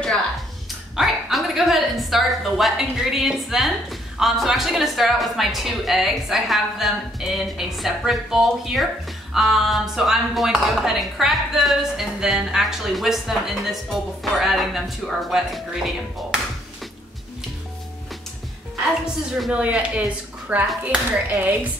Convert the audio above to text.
Dry. All right, I'm gonna go ahead and start the wet ingredients then. So I'm actually gonna start out with my 2 eggs. I have them in a separate bowl here. So I'm going to go ahead and crack those and then actually whisk them in this bowl before adding them to our wet ingredient bowl. As Mrs. Remilia is cracking her eggs,